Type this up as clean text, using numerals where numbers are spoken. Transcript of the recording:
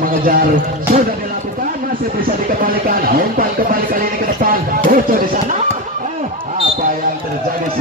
Mengejar sudah dilakukan, masih bisa dikembalikan. Umpan kembali kali ini ke depan. Uco di sana. Oh, apa yang terjadi?